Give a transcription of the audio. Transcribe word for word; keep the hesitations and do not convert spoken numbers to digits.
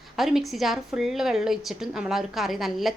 ആ ഒരു mixie jar full വെള്ളം ഒഴിച്ചിട്ടും നമ്മൾ ആ ഒരു കറി നല്ല.